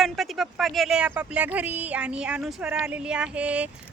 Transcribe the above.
गणपती बाप्पा गेले आपापल्या घरी आणि अनुस्वरा आलेली आहे.